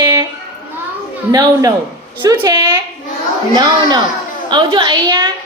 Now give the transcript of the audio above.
9 9. શું છે? 9 9. હવે જો અહીંયા.